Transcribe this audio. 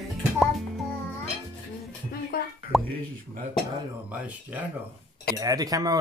Kinesisk mad plejer jo meget stærkere. Ja, det kan man jo.